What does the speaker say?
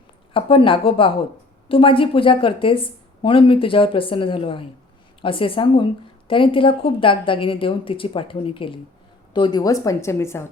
आपण नागोबा आहोत. तू माझी पूजा करतेस म्हणून मी तुझ्यावर प्रसन्न झालो आहे. असे सांगून त्याने तिला खूप दागदागिने देऊन तिची पाठवणी केली. तो दिवस पंचमीचा होता.